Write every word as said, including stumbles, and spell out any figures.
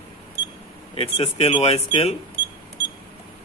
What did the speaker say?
X scale, Y scale.